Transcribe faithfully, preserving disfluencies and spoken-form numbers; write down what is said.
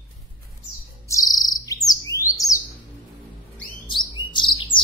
(no speech)